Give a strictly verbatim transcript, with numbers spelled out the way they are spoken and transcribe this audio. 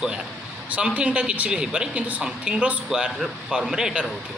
ସମଥିଙ୍ଗଟା କିଛି ବି ହେଇପାରେ, କିନ୍ତୁ ସମଥିଙ୍ଗର ସ୍କୋୟାର ଫର୍ମରେ ଏଇଟା ରହୁଥିବ।